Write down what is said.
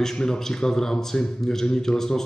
Když my například v rámci měření tělesného